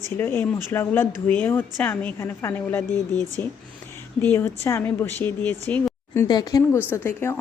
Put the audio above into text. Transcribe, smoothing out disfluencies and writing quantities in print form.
এই মশলাগুলো ধুয়ে হচ্ছে আমি এখানে পানিগুলো দিয়ে দিয়েছি, দিয়ে হচ্ছে আমি বসিয়ে দিয়েছি। দেখেন গোস্ত থেকে।